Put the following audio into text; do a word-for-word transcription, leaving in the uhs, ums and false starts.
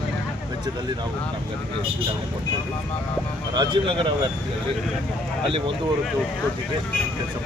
ವೆಚ್ಚದಲ್ಲಿ ನಾವು ಕಾಮಗಾರಿಗೆ ಚಾಲನೆ ಕೊಡ್ತೀವಿ. ರಾಜೀವ್ ನಗರ ವ್ಯಾಪ್ತಿಯಲ್ಲಿ ಅಲ್ಲಿ ಒಂದೂವರೆ ಕೋಟಿಗೆ ಕೆಲಸ.